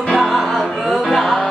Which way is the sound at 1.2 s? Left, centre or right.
Centre.